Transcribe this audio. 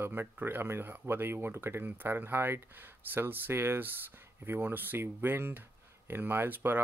metric, I mean whether you want to get it in Fahrenheit, Celsius, if you want to see wind in miles per